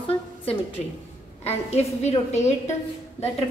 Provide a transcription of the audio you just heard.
symmetry. And if we rotate the